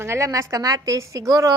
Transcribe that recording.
Mga lamas, kamatis, siguro.